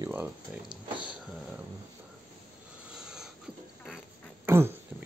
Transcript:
Few other things. Let me